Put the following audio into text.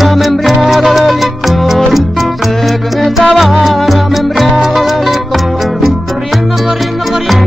Me embriago de licor. Yo sé que en esta barra me embriago de licor. Corriendo, corriendo, corriendo.